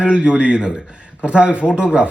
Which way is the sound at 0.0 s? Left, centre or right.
Right.